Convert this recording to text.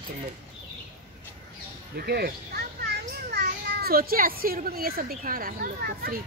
देखिए, सोचिए 80 रुपए में ये सब दिखा रहा है हम लोग को फ्री।